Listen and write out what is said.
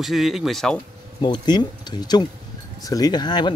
X16 màu tím thủy chung xử lý được hai vấn.